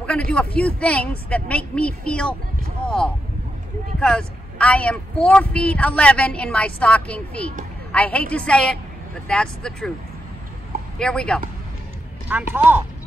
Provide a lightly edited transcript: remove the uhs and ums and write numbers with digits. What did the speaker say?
We're going to do a few things that make me feel tall because I am 4 feet 11 in my stocking feet. I hate to say it, but that's the truth. Here we go. I'm tall.